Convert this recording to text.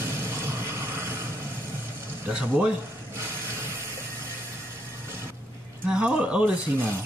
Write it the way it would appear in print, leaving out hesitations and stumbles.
That's her boy? Now, how old is he now?